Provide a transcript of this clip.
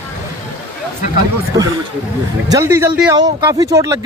सरकारी हॉस्पिटल में छोड़ दिया। जल्दी जल्दी आओ, काफी चोट लग।